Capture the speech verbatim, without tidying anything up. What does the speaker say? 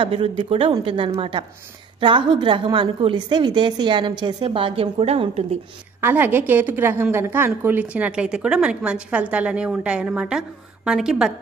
అభివృద్ధి కూడా ఉంటుందన్నమాట. రాహుగ్రహం అనుకూలిస్తే విదేశీయానం చేసే భాగ్యం కూడా ఉంటుంది. అలాగే కేతుగ్రహం కనుక అనుకూలించినట్లయితే కూడా మనకి మంచి ఫలితాలు అనేవి ఉంటాయన్నమాట. మనకి భక్తి.